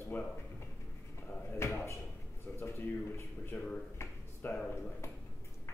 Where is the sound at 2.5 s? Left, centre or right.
Left.